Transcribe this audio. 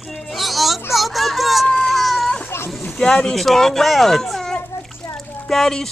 Uh-oh, no, don't do it. Daddy's all wet. Daddy's